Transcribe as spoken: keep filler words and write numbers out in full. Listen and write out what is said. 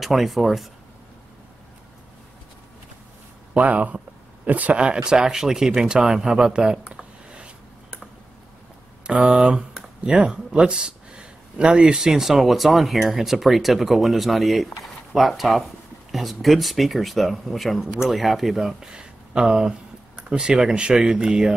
twenty-fourth. Wow, it's it's actually keeping time. How about that? Um, yeah, let's. Now that you've seen some of what's on here, it's a pretty typical Windows ninety-eight laptop. It has good speakers, though, which I'm really happy about. Uh, let me see if I can show you the. Uh,